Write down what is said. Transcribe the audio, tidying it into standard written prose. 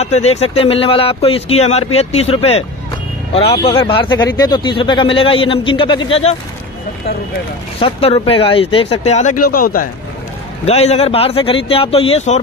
तो देख सकते हैं मिलने वाला आपको, इसकी MRP है 30 रुपये और आप अगर बाहर से खरीदते हैं तो 30 रुपये का मिलेगा। ये नमकीन का पैकेट चाचा 70 रुपये का। 70 रुपये का, देख सकते हैं आधा किलो का होता है। गाइस अगर बाहर से खरीदते हैं आप तो ये 100।